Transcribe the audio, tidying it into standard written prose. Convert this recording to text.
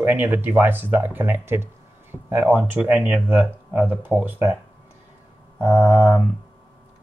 Any of the devices that are connected onto any of the ports there.